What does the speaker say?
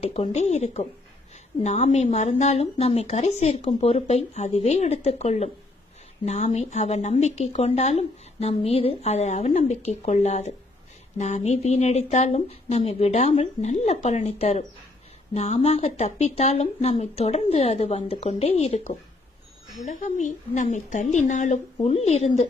கொண்டே இருக்கும். நாமே மறந்தாலும் நம்மை கரை சேர்க்கும் பொறுப்பை அதுவே எடுத்துக்கொள்ளும். நாமே அவ நம்பிக்கை கொண்டாலும் நம் மீது அதை அவநம்பிக்கை கொள்ளாது. நாமே வீணடித்தாலும் நம்மை விடாமல் நல்ல பலனை தரும். நாமாக தப்பித்தாலும் நம்மை தொடர்ந்து அது வந்து கொண்டே இருக்கும். உலகமே நம்மை தள்ளினாலும் உள்ளிருந்து.